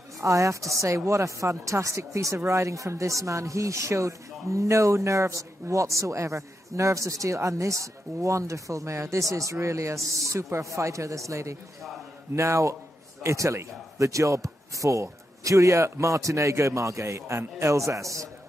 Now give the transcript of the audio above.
I have to say, what a fantastic piece of riding from this man. He showed no nerves whatsoever. Nerves of steel. And this wonderful mare. This is really a super fighter, this lady. Now, Italy, the job for Giulia Martinego Marghe and Elsass.